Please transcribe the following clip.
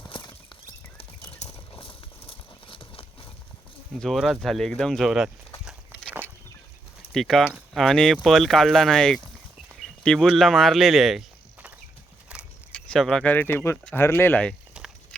जोरात झाले, एकदम जोरात. टीका आणि पल काढला नाही, टिबुलला मारलेले आहे. अशा प्रकारे टिबुल हरलेला आहे.